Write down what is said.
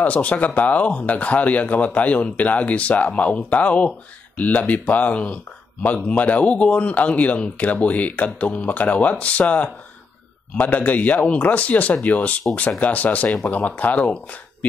Sa usa ka tawo, naghari ang kamatayon pinaagi sa maong tao, labi pang magmadaugon ang ilang kinabuhi kadtong makadawat sa madagayaong grasya sa Dios ug sa gasa sa iyang pagkamatarong.